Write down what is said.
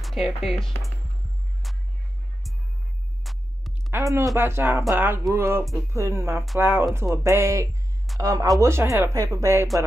Catfish. I don't know about y'all, but I grew up with putting my flour into a bag. I wish I had a paper bag, but